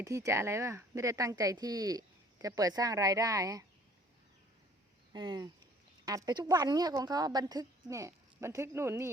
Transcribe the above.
ที่จะอะไรวะไม่ได้ตั้งใจที่จะเปิดสร้างรายได้ เออ อัดไปทุกวันเนี่ยของเขาบันทึกเนี่ย บันทึกนู่นนี่